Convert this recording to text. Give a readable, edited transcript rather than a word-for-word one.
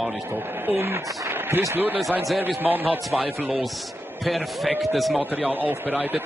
Nicht top. Und Chris Blödler, sein Servicemann, hat zweifellos perfektes Material aufbereitet.